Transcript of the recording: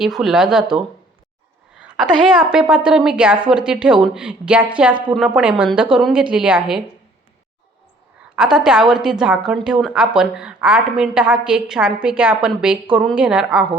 फुलला जातो. आता हे आप्पेपात्र मी गॅसवरती ठेवून गॅसची आच पूर्णपणे मंद करून घेतलेली आहे. आता त्यावरती झाकण ठेवून आपण 8 मिनिटं हा केक छानपैकी आपण बेक करून घेणार आहोत.